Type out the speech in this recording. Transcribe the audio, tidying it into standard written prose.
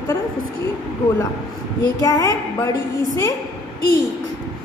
तरफ उसकी गोला। ये क्या है? बड़ी ई से ईख।